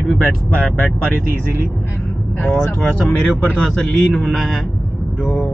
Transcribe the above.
भी बैठ पा रही थी इजीली। और थोड़ा सा मेरे ऊपर थोड़ा सा लीन होना है जो।